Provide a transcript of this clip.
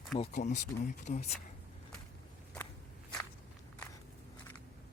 Балкон особливо мені подобається.